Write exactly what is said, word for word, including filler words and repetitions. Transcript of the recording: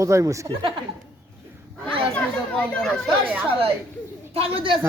বোঝাই মুশকিল। থাকলে।